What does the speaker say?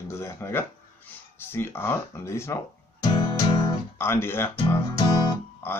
እንደዚህ አይነት ነገር። እስቲ አሁን እንዴት ነው? አንድ።